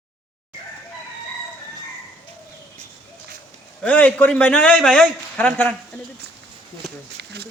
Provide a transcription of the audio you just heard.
এই করিম ভাই না, এই ভাই, এই খারান খারান।